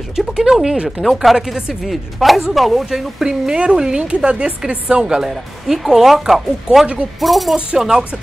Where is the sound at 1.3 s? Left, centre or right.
Centre.